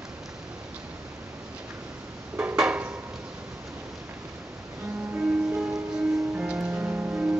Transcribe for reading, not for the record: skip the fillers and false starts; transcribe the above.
(no speech)